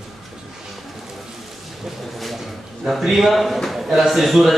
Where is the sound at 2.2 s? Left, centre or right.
Centre.